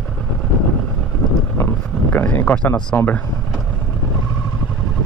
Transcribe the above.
Vamos encostar na sombra.